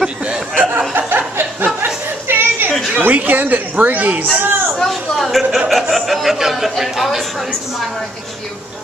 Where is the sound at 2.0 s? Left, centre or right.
Right.